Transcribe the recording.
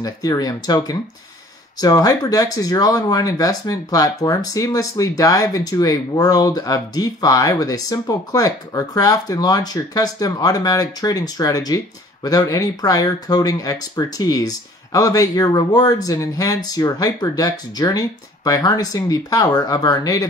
Ethereum token. So HyperDex is your all-in-one investment platform. Seamlessly dive into a world of DeFi with a simple click, or craft and launch your custom automatic trading strategy without any prior coding expertise. Elevate your rewards and enhance your HyperDex journey by harnessing the power of our native